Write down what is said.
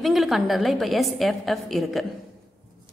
இவங்களுக்கு அண்டரில் இப்போ SFF இருக்குது.